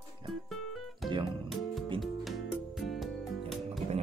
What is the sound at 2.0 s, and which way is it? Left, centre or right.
Music, centre.